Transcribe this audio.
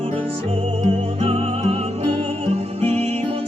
소나무.